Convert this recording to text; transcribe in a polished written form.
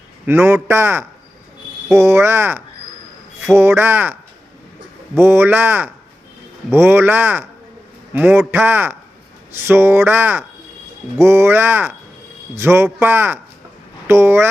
नोटा, पोळा, फोडा, बोला, भोला, मोठा, सोडा, गोळा, झोपा, तोळा.